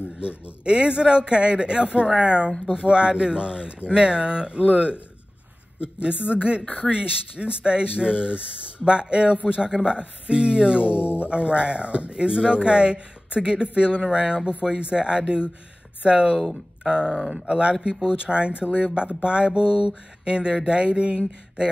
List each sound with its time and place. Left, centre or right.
0.2 s a man's voice: right
5.9 s a man's voice: right